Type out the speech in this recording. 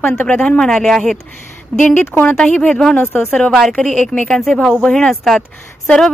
पंतप्रधान म्हणाले आहेत. दिंडीत कोणताही भेदभाव नसतो. सर्व वारकरी एकमेकांचे भाऊ बहीण असतात. सर्व.